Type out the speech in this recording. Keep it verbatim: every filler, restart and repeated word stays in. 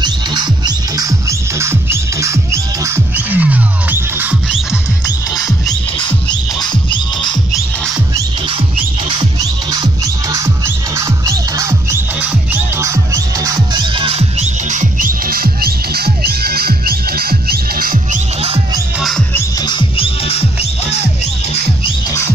(no speech)